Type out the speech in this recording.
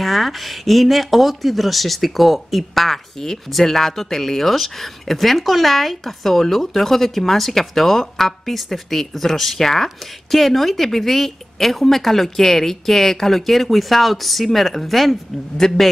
Είναι ό,τι δροσιστικό υπάρχει, τζελάτο τελείως, δεν κολλάει καθόλου, το έχω δοκιμάσει και αυτό, απίστευτη δροσιά. Και εννοείται, επειδή έχουμε καλοκαίρι και καλοκαίρι without shimmer δεν.